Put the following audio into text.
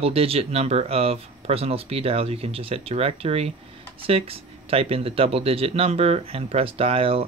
Digit number of personal speed dials, you can just hit directory 6, type in the double digit number and press dial,